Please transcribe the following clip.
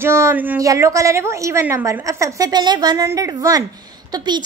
जो yellow colour है वो इवन नंबर में। अब सबसे पहले 101, तो पीछे।